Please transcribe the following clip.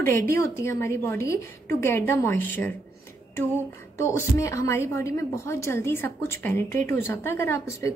Ready होती है हमारी body to get the moisture to, तो उसमें हमारी बॉडी में बहुत जल्दी सब कुछ पेनिट्रेट हो जाता है अगर आप उस पर।